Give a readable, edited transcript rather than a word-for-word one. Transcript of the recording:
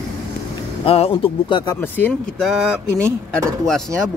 Untuk buka kap mesin kita ini ada tuasnya.